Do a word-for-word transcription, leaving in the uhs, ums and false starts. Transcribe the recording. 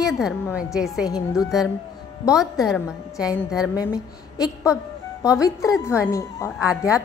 धर्म में जैसे हिंदू धर्म, बौद्ध धर्म, जैन धर्म में एक पवित्र ध्वनि और आध्यात्मिक।